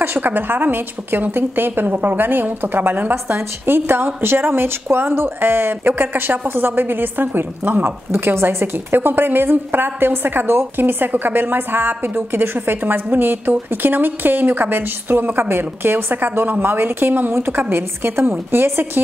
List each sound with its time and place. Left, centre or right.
0.0 s a woman's voice: right